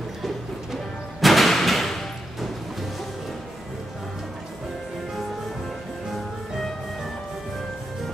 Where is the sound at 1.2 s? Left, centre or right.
Centre.